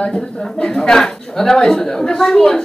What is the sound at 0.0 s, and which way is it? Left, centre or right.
Speech, left.